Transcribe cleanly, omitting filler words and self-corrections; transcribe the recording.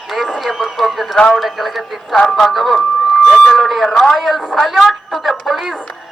தேசிய முற்போக்கு திராவிட கழகத்தின் சார்பாகவும் எங்களுடைய royal salute to the police.